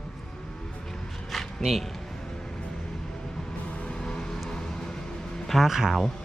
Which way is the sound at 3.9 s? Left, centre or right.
Left.